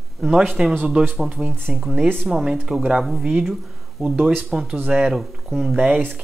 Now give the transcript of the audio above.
Nós temos o 2.25 nesse momento que eu gravo o vídeo, o 2.0 com 10,